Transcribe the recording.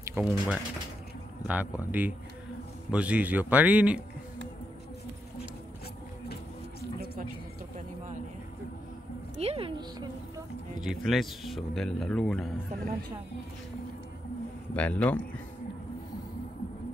Comunque l'acqua di Bosisio Parini. Io qua ci sono troppi animali. Io non li sento. Il riflesso della luna. Stanno mangiando. Bello.